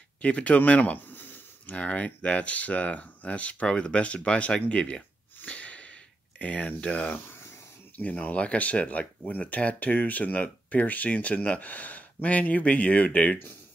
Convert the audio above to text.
Keep it to a minimum. All right, that's probably the best advice I can give you. And, you know, like I said, like when the tattoos and the piercings and the, man, you be you, dude.